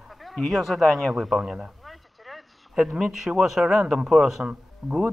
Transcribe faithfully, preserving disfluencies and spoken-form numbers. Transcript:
Ее задание выполнено. Admit she was a random person. Good.